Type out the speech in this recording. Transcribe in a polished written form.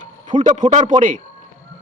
ফুলটা ফোটার পরে।